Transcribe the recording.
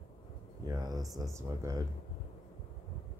Yeah, that's my bed.